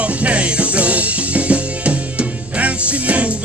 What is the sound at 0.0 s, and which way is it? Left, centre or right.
Music, right.